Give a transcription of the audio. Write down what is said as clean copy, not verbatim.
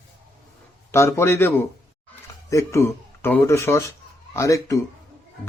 তারপরেই দেব একটু tomato sauce আর একটু।